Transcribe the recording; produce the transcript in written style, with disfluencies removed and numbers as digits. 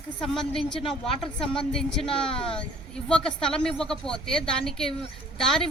సంబంధించిన వాటర్కి సంబంధించిన స్థలం ఇవ్వకపోతే దానికి దారి.